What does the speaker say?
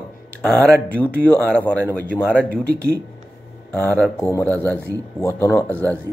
Añárar duty yó añára forai no faijjum. Añárar duty ki? Añárar koumor azazi, wotonor azazi.